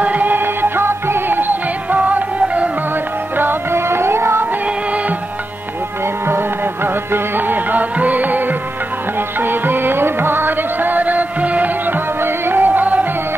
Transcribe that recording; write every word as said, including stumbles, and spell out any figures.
থাকে সে পথ তোমার রবে রবে। ওরে মন হবে হবে, নিশিদিন ভরসা রাখিস হবে হবে।